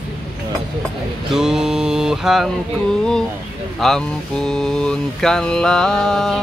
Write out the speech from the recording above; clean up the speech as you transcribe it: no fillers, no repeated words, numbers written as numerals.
Tuhanku, ampunkanlah.